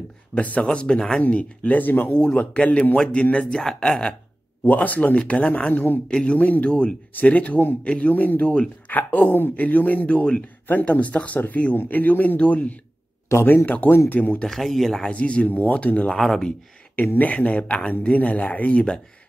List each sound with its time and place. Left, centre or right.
0.6 s speech: centre
1.2 s a man's voice: left
2.1 s speech: centre
3.6 s speech: centre
4.6 s a man's voice: left
13.3 s speech: left
13.7 s a man's voice: left
14.5 s speech: centre
15.0 s speech: left
16.2 s speech: centre
16.9 s speech: left